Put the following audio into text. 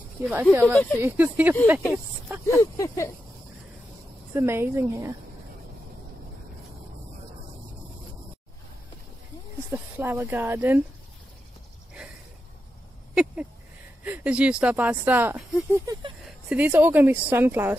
Do you like film up so you can see your face? It's amazing here. This is the flower garden. As you stop, I start. So these are all going to be sunflower.